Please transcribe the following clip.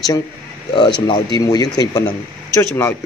អញ្ចឹងចម្លើយទី1យើងឃើញប៉ុណ្ណឹងចុះចម្លើយ។